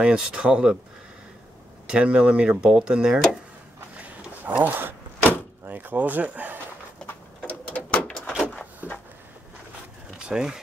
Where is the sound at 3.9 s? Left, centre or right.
Right.